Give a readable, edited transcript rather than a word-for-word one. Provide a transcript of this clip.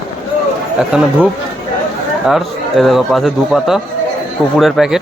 একখানা ধূপ, আর এই দেখো পাশে দু পাতা কপুরের প্যাকেট।